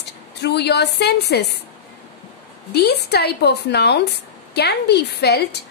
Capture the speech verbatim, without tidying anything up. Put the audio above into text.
Through your senses. These type of nouns can be felt.